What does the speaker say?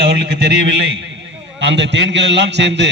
அவர்களுக்கு தெரியவில்லை. அந்த தேன்கள் எல்லாம் சேர்ந்து.